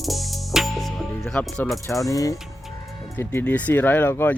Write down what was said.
สวัสดีนะครับสำหรับเช้านี้ ติดดีดีซีไรเราก็